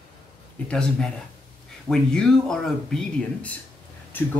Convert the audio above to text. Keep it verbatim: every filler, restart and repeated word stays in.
It doesn't matter. When you are obedient to God,